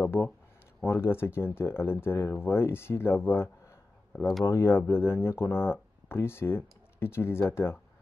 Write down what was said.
D'abord, on regarde ce qui est à l'intérieur. Vous voyez ici, la variable dernière qu'on a pris, c'est utilisateur.